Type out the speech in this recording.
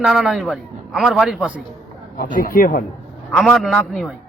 নানা নানির বাড়ি, আমার বাড়ির পাশেই। আপনি কে হন? আমার নাতনি হয়।